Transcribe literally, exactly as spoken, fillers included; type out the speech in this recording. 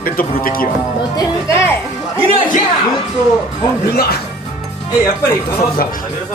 レッドブルテキーラ。乗ってるんかい。ずっと飲んでた。え、やっぱりこの後。